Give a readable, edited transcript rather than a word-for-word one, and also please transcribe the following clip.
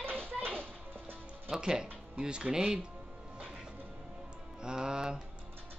Okay, use grenade.